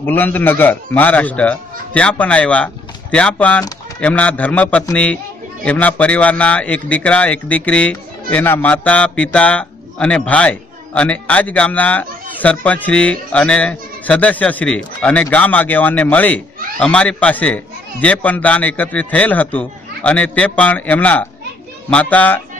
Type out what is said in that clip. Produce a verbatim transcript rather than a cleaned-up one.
બુલંદનગર મહારાષ્ટ્ર, ત્યાં પણ આવ્યા. ત્યાં પણ એમના ધર્મપત્ની, એમના પરિવારના એક દીકરા, એક દીકરી, એના માતા પિતા અને ભાઈ અને આ જ ગામના સરપંચશ્રી અને સદસ્યશ્રી અને ગામ આગેવાનને મળી અમારી પાસે જે પણ દાન એકત્રિત થયેલ હતું અને તે પણ એમના માતા.